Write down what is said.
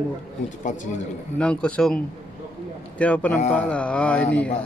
Pun cepat sini. Menang kosong. Tidak apa nampak lah. Ini. Nampak.